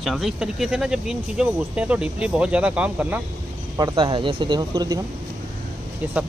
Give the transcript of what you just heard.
Chance है। इस तरीके से ना जब इन चीज़ों में घुसते हैं तो डीपली बहुत ज़्यादा काम करना पड़ता है। जैसे देखो सूरज दिखा, ये सब।